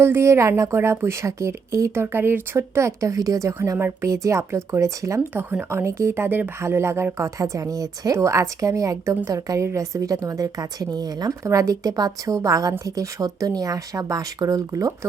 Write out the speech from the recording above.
দিয়ে রান্না করা পুঁইশাকের এই তরকারির ছোট্ট একটা ভিডিও যখন আমার পেজে আপলোড করেছিলাম তখন অনেকেই তাদের ভালো লাগার কথা জানিয়েছে। তো আজকে আমি একদম তরকারির রেসিপিটা তোমাদের কাছে নিয়ে এলাম। তোমরা দেখতে পাচ্ছ বাগান থেকে সদ্য নিয়ে আসা বাঁশকরলগুলো। তো